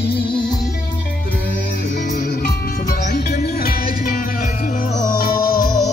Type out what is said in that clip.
ត្រូវសម្រាញ់ចិនហើយឆ្លើយឆ្លង។